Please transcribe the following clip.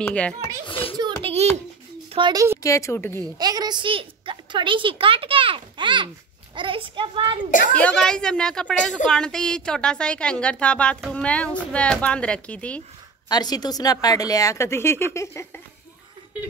ठीक है। थोड़ी सी छूट गई, थोड़ी। के छूट गई? एक रस्सी थोड़ी सी काट के है और इसके बाद। यो गाइस, हमने कपड़े सुखाने थे, छोटा सा एक हैंगर था बाथरूम में, उसमें बांध रखी थी। अर्शित उसने पढ़ लिया कभी।